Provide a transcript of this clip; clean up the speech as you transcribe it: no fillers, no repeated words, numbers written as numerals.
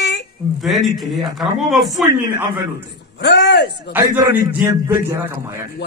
Bɛn ni kelenya, karamɔgɔ ma foyi ɲini an fɛ n'o tɛ. Hayidara ni diɲɛ bɛɛ jɛra ka maaya kɛ.